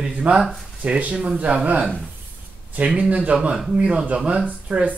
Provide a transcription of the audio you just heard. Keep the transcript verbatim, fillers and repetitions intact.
드리지만 제시 문장은 재밌는 점은, 흥미로운 점은 스트레스.